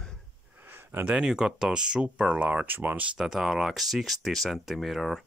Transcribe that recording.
And then you got those super large ones that are like 60 centimeter.